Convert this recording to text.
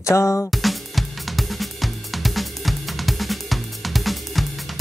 じゃーん。